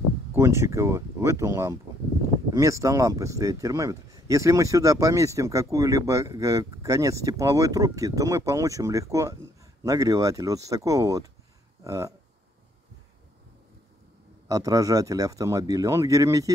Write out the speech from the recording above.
Кончик его в эту лампу. Вместо лампы стоит термометр. Если мы сюда поместим какую-либо конец тепловой трубки, то мы получим легко нагреватель. Вот с такого вот отражателя автомобиля. Он герметичен.